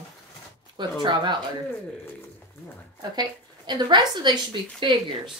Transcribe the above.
We'll have to try them out later. Yeah. Okay, and the rest of these should be figures.